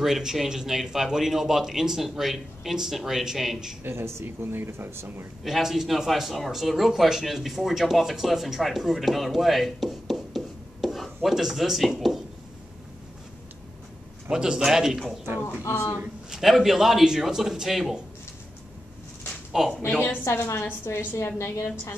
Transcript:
Rate of change is -5. What do you know about the instant rate of change? It has to equal -5 somewhere. It has to equal -5 somewhere. So the real question is, before we jump off the cliff and try to prove it another way, what does this equal? What does that equal? That would be easier. That would be a lot easier. Let's look at the table. Oh, we don't. -7 minus 3, so you have -10.